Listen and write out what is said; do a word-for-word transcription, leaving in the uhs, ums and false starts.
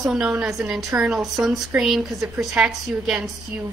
Known as an internal sunscreen because it protects you against U